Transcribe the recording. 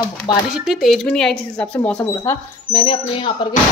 अब बारिश इतनी तेज़ भी नहीं आई जिस हिसाब से मौसम हो रहा था। मैंने अपने यहाँ पर के।